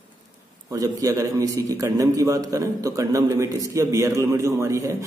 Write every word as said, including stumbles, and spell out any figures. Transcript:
और जबकि अगर हम इसी की कंडम की बात करें तो कंडम लिमिट इसकी या बियर लिमिट जो हमारी है।